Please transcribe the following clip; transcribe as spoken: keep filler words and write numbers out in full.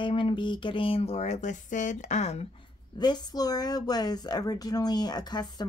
I'm going to be getting Laura listed. Um, this Laura was originally a custom.